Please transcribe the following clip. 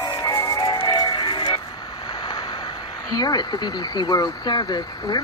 Here at the BBC World Service, we're